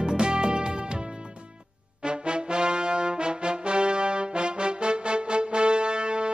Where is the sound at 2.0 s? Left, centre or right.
Right.